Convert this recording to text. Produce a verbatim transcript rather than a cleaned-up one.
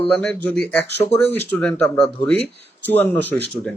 কল্যাণের যদি একশো করেও স্টুডেন্ট আমরা ধরি, চুয়ান্নশো স্টুডেন্ট।